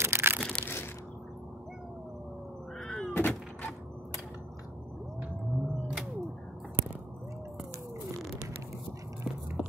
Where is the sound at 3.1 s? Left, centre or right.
Left.